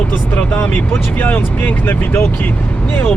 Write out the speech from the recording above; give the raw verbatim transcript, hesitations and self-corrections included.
Autostradami, podziwiając piękne widoki, nie.